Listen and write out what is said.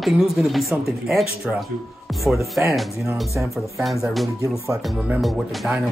New is gonna be something extra for the fans, you know what I'm saying? For the fans that really give a fuck and remember what the diner